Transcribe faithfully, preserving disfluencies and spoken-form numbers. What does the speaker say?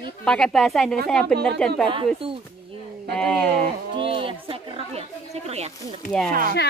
Pakai bahasa Indonesia yang benar dan bagus. Eh. Di Sekerok ya? Sekerok ya, bener. Ya.